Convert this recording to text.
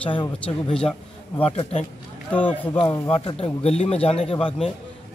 है वो बच्चे को भेजा वाटर टैंक, तो खूब वाटर टैंक गली में जाने के बाद में।